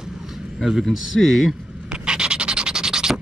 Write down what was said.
As we can see,